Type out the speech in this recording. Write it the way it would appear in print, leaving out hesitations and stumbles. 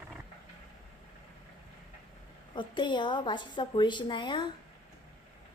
어때요? 맛있어 보이시나요?